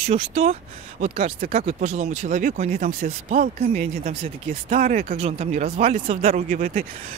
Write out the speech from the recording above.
Еще что? Вот кажется, как вот пожилому человеку, они там все с палками, они там все такие старые, как же он там не развалится в дороге в этой.